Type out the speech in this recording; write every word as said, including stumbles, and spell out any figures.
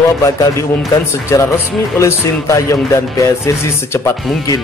Bakal diumumkan secara resmi oleh Shin Tae-yong dan P S S I secepat mungkin.